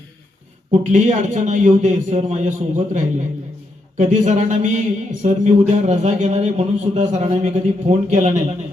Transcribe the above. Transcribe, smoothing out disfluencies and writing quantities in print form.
कुठलीही अडचण येऊ दे, सर माझ्या सोबत राहिले. कधी सरांना मी, सर मी उद्या रजा घेणार आहे म्हणून सुद्धा सरांना मी कधी फोन केला नाही.